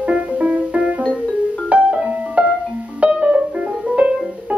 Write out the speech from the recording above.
(no speech)